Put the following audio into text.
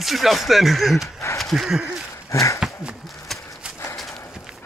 Super Sten.